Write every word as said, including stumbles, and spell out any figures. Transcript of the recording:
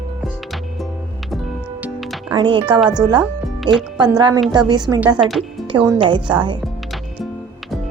आणि एका बाजूला एक पंधरा मिनटं वीस मिनटासाठी ठेवून द्यायचं आहे.